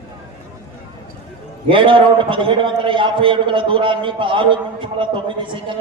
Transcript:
ఏడో రౌండ్ 1750 అడుగుల దూరాన్ని 6 నిమిషముల 9 సెకండ్ల.